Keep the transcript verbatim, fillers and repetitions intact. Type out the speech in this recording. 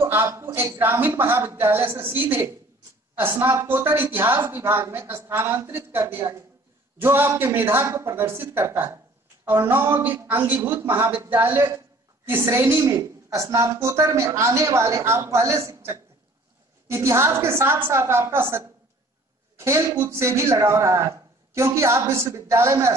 आपको एक ग्रामीण महाविद्यालय से सीधे स्नातकोत्तर इतिहास विभाग में स्थानांतरित कर दिया गया, जो आपके मेधा को प्रदर्शित करता है। और नौ अंगीभूत महाविद्यालय की श्रेणी में स्नातकोत्तर में आने वाले आप पहले शिक्षक थे। इतिहास के साथ साथ आपका खेल कूद से भी लगाव रहा है, क्योंकि आप विश्वविद्यालय में।